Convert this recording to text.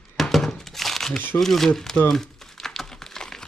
I showed you that.